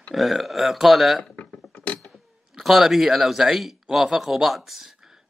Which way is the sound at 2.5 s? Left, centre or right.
Centre.